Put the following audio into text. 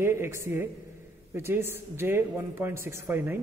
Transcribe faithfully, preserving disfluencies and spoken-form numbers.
X A, which is J one point six five nine.